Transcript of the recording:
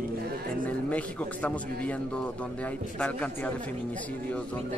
En el México que estamos viviendo, donde hay tal cantidad de feminicidios, donde